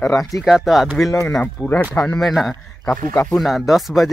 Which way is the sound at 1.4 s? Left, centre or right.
Left.